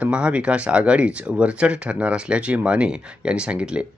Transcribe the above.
महाविकास आघाडीच वरचढ ठरणार असल्याचे माने यांनी सांगितले.